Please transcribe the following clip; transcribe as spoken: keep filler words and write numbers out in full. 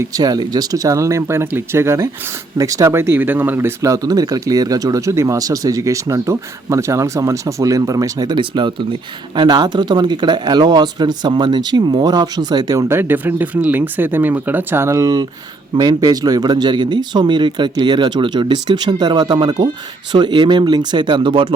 Click చేయాలి. Just channel name పైన click చేయగానే నెక్స్ట్ ట్యాబ్ అయితే ఈ విధంగా మనకు డిస్ప్లే అవుతుంది. మీరు ఇక్కడ క్లియర్గా చూడొచ్చు, the masters education అంటూ మన ఛానల్కి సంబంధించిన ఫుల్ ఇన్ఫర్మేషన్ అయితే డిస్ప్లే అవుతుంది. అండ్ ఆ తర్వాత మనకి ఇక్కడ అలో ఆస్పిరెంట్స్ సంబంధించి మోర్ ఆప్షన్స్ అయితే ఉంటాయి. Different different links అయితే మేము ఇక్కడ ఛానల్ మెయిన్ పేజ్లో ఇవ్వడం జరిగింది. సో మీరు ఇక్కడ క్లియర్గా చూడొచ్చు. డిస్క్రిప్షన్ తర్వాత మనకు సో ఏమేం లింక్స్ అయితే అందుబాటులో.